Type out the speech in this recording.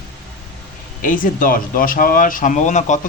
এই যে 10 হওয়ার সম্ভাবনা কত?